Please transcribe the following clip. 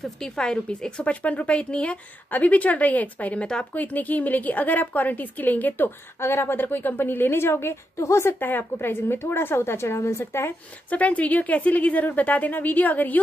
55 rupees, 155 रुपये इतनी है। अभी भी चल रही है एक्सपायरी में, तो आपको इतने की ही मिलेगी अगर आप क्वारंटीज की लेंगे तो। अगर आप अदर कोई कंपनी लेने जाओगे तो हो सकता है आपको प्राइसिंग में थोड़ा सा उतार चढ़ाव मिल सकता है। So friends, video कैसी लगी ज़रूर बता देना। वीडियो अगर